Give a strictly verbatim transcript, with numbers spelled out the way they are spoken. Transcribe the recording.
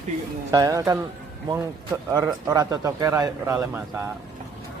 Saya kan wong ora cocoke ora ora oleh masak.